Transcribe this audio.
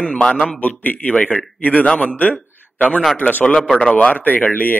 மனம், புத்தி இவைகள். இதுதான் வந்து தமிழ்நாட்டுல சொல்லப்படுற வார்த்தைகள்லயே.